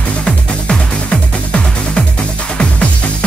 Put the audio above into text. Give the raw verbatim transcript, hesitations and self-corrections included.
(no speech)